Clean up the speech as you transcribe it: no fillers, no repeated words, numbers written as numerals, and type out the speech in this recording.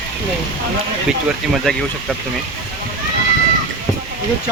बीचवरची मजा घेऊ शकतात तुम्ही.